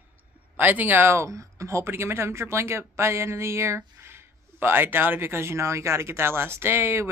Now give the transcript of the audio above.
I think I'm hoping to get my temperature blanket by the end of the year, but I doubt it because, you know, you got to get that last day.